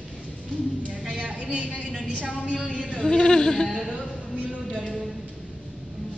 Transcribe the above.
Ya kayak ini, kayak Indonesia memilih itu ya. Dulu pemilu 2000.